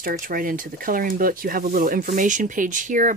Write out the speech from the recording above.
Starts right into the coloring book. You have a little information page here.